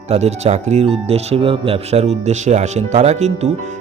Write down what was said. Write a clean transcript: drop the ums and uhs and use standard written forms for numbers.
তাদের চাকরির উদ্দেশ্যে বা ব্যবসার উদ্দেশ্যে আসেন, তারা কিন্তু